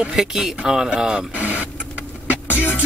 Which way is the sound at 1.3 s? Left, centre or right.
Right.